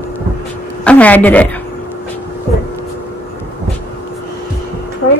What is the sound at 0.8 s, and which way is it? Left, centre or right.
Speech, centre.